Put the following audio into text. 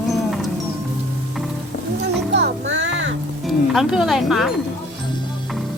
อันนี้กรอบมาก อันคืออะไรคะ?